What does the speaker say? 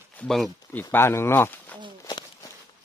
เบิ่งอีกป่าหนึ่งเนาะ